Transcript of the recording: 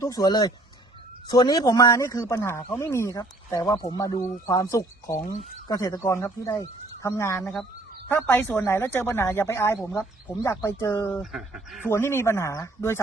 ทุกสวนเลย ส่วนนี้ผมมานี่คือปัญหาเขาไม่มีครับ แต่ว่าผมมาดูความสุขของเกษตรกรครับที่ได้ทำงานนะครับ ถ้าไปสวนไหนแล้วเจอปัญหาอย่าไปอายผมครับ ผมอยากไปเจอสวนที่มีปัญหาโดย